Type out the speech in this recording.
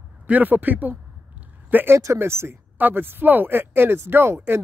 Beautiful people, the intimacy of its flow and its go in.